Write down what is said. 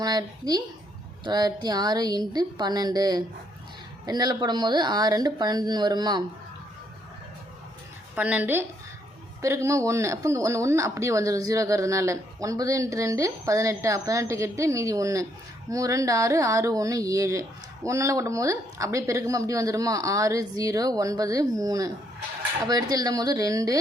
3906 into 12. ரெண்டால் போடும்போது ஆறு ரெண்டு 12ன்னு வருமா? 12 பெருக்கும்போது ஒன்று. அப்போ இங்கே ஒன்று ஒன்று அப்படியே வந்துடும் ஜீரோக்கிறதுனால. 9 இன்ட்டு 2 18. 18க்கு 8, மீதி ஒன்று. மூணு ரெண்டு ஆறு, ஆறு ஒன்று ஏழு. ஒன்றால் போடும்போது அப்படியே பெருக்கும்போது அப்படியே வந்துடுமா? 6093. அப்போ எடுத்து எழுதும் போது ரெண்டு.